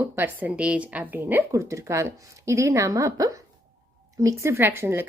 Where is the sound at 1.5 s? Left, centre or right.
Right.